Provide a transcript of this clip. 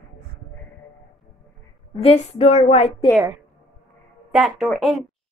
This door right there. That door. And